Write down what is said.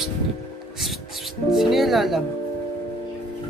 Sino yung lalab?